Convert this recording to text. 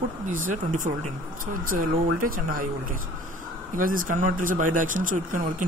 This is a 24 volt input. So it's a low voltage and a high voltage. Because this converter is a bidirectional, so it can work in